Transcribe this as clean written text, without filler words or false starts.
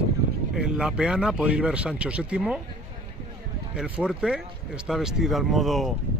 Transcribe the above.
En la peana podéis ver Sancho VII, el fuerte, está vestido al modo